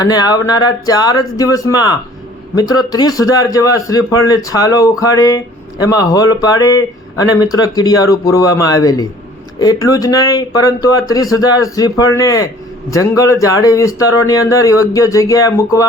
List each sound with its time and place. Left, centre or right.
0.0 s speech: centre